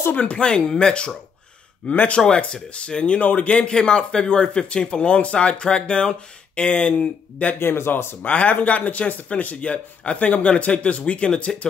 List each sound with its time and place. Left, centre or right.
0.1 s speech: left
0.5 s speech: left
2.1 s speech: left
3.7 s speech: left
7.5 s speech: left
8.2 s speech: left